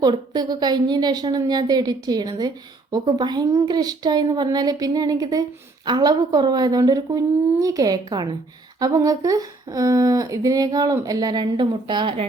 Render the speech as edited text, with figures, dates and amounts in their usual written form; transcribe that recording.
കൊടുത്തൊക്കെ കഴിഞ്ഞതിന് ശേഷമാണ് ഞാൻ ഇത് എഡിറ്റ് ചെയ്യണത്. ഓക്ക് ഭയങ്കര ഇഷ്ടമായി എന്ന് പറഞ്ഞാൽ, പിന്നെ ആണെങ്കിൽ ഇത് അളവ് കുറവായതുകൊണ്ട് ഒരു കുഞ്ഞ് കേക്കാണ്. അപ്പോൾ നിങ്ങൾക്ക് ഇതിനേക്കാളും എല്ലാം 2 മുട്ട.